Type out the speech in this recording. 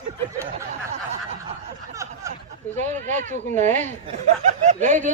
तुझ्यावर काय चूक नाही. लय.